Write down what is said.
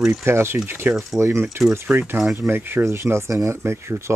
Repassage carefully 2 or 3 times, make sure there's nothing in it, make sure it's